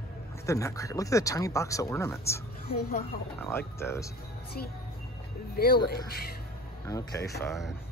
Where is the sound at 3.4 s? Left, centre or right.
Centre.